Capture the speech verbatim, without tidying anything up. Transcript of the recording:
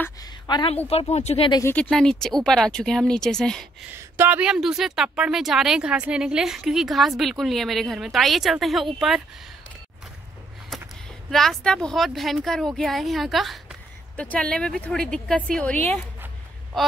और हम ऊपर पहुंच चुके हैं, देखिए कितना नीचे ऊपर आ चुके हैं हम नीचे से। तो अभी हम दूसरे तप्पड़ में जा रहे हैं घास लेने के लिए, क्योंकि घास बिल्कुल नहीं है मेरे घर में। तो आइए चलते हैं ऊपर। रास्ता बहुत भयंकर हो गया है यहाँ का, तो चलने में भी थोड़ी दिक्कत सी हो रही है। और।